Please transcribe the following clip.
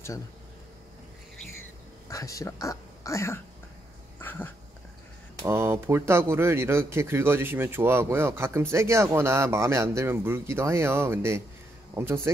있잖아. 아, 싫어. 아, 아야. 볼따구를 이렇게 긁어주시면 좋아하고요. 가끔 세게 하거나 마음에 안 들면 물기도 해요. 근데 엄청 세게.